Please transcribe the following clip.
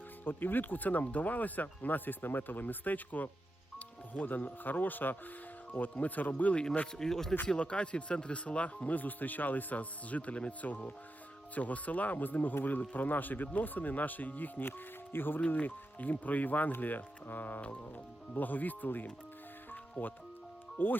От і влітку це нам вдавалося. У нас є наметове містечко, погода хороша. От ми це робили, і ось на цій локації в центрі села ми зустрічалися з жителями цього села. Ми з ними говорили про наші відносини, наші їхні, і говорили їм про Євангеліє, благовістили їм. От. Ось.